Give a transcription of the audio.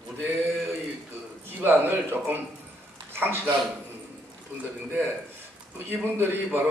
무대의 그 기반을 조금 상실한 분들인데 이분들이 바로.